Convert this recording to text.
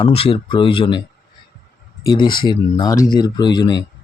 মানুষের প্রয়োজনে, এদেশের নারীদের প্রয়োজনে।